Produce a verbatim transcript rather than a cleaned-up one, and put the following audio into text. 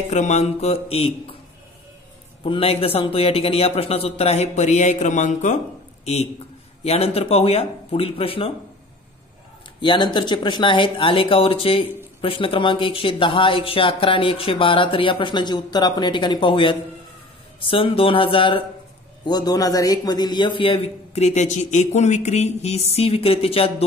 क्रमांक एक. पुन्हा एकदा सांगतो, या ठिकाणी या प्रश्नाचं उत्तर आहे पर्याय क्रमांक एक. यानंतर पाहूया पुढील प्रश्न. यानंतरचे प्रश्न आहेत आलेखावरचे प्रश्न क्रमांक एकशे दहा, एकशे अकरा आणि एकशे बारा. तर या प्रश्नांचे उत्तर आपण या ठिकाणी पाहूयात. सन दोन हजार व दोन हजार एक मधील एफ या विक्रेत्याची एकूण विक्री ही सी विक्रेत्याच्या.